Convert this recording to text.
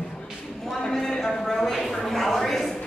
1 minute of rowing for calories.